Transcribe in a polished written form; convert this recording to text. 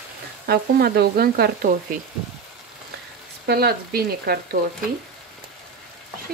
Acum adăugăm cartofii. Spălați bine cartofii și